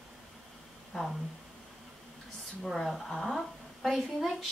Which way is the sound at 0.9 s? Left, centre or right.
Centre.